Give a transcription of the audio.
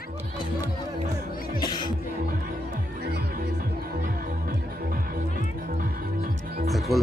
এখন।